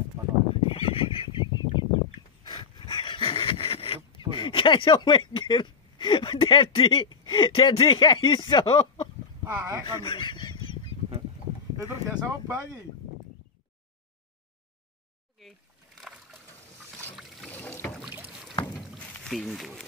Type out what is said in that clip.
Gak iso mikir. Dedi gak iso. Ah, kan. Terus gak soba iki. Pinggo.